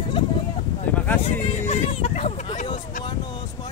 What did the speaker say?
Terima kasih. Ayo semua no, semua.